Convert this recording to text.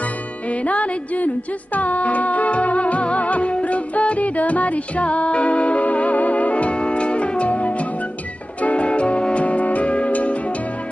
E una legge non ci sta, provvedite marescià.